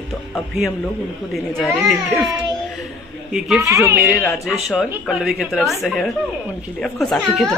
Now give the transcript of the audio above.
तो अभी हम लोग उनको देने जा रहे हैं गिफ्ट। ये गिफ्ट जो मेरे, राजेश और पल्लवी की तरफ से है उनके लिए, ऑफकोर्स आखी की तरफ।